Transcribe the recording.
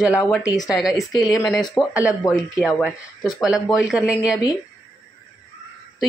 जला हुआ टेस्ट आएगा। इसके लिए मैंने इसको अलग बॉईल किया हुआ है, तो इसको अलग बॉईल कर लेंगे अभी। तो।